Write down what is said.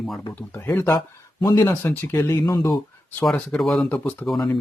ಮಾಡ್ಬೋದು ಅಂತ ಹೇಳ್ತಾ, ಮುಂದಿನ ಸಂಚಿಕೆಯಲ್ಲಿ ಇನ್ನೊಂದು ಸ್ವಾರಸ್ಯಕರವಾದಂಥ ಪುಸ್ತಕವನ್ನು ನಿಮಗೆ.